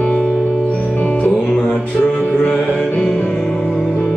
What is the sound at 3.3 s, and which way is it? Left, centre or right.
Music, centre.